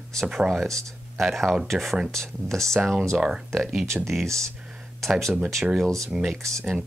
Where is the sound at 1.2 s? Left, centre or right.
Centre.